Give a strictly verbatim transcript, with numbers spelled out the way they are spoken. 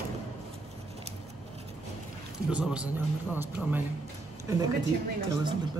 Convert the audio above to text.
Brzo ubrzanje odmrtvanost prema meni. Nekad i telesna temperatura.